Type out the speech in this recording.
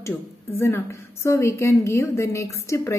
2, xenon. So we can give the next